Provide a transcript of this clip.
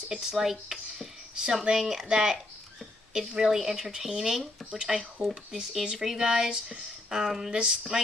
It's like something that is really entertaining, which I hope this is for you guys. My